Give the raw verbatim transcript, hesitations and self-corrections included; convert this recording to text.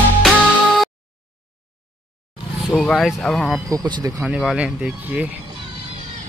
So guys अब हम आपको कुछ दिखाने वाले हैं, देखिए।